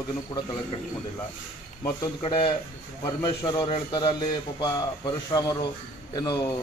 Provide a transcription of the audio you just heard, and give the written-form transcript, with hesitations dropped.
ಬಗ್ಗೆನೂ ಕೂಡ ತಲೆ ಕೆಡಿಸ್ಕೊಂಡಿಲ್ಲ. ಮತ್ತೊಂದು ಕಡೆ ಪರಮೇಶ್ವರ್ ಅವ್ರು ಹೇಳ್ತಾರೆ, ಅಲ್ಲಿ ಪಾಪ ಪರಶುರಾಮರು ಏನು.